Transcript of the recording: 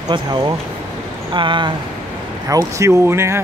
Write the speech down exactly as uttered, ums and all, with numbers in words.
ก็แถว R แถว Q เนี่ยฮะ